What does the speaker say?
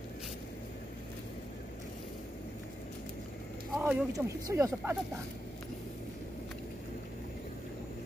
아, 여기 좀 휩쓸려서 빠졌다.